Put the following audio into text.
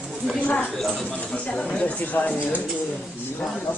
סליחה.